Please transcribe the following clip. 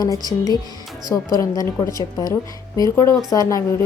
నచ్చింది, సూపర్ ఉందని కూడా చెప్పారు. మీరు కూడా ఒకసారి నా వీడియో.